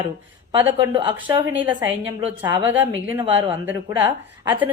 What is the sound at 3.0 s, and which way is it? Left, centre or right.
Speech, centre.